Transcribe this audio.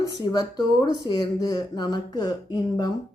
சிவத்தோடு சேர்ந்து நமக்கு இன்பம்.